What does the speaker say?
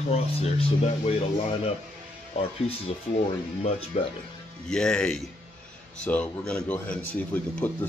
Across there, so that way it'll line up our pieces of flooring much better. Yay! So we're gonna go ahead and see if we can put this.